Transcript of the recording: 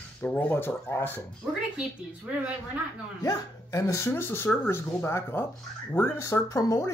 The robots are awesome. We're gonna keep these. We're not going. Yeah, and as soon as the servers go back up, we're gonna start promoting.